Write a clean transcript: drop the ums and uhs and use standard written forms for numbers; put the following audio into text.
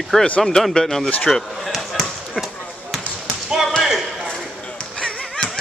Chris, I'm done betting on this trip. Smart man.